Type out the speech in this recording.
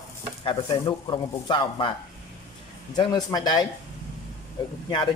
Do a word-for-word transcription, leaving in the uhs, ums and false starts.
ខេត្តព្រះសីហនុ ក្រុងកំពង់សោមបាទ។ អញ្ចឹងនៅស្មាច់ដែងគឺផ្ញើទៅ។